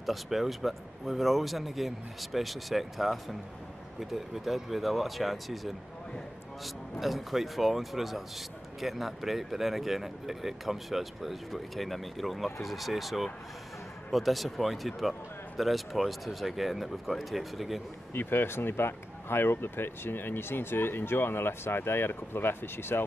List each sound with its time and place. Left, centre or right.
0.0 s speech: centre
18.1 s speech: left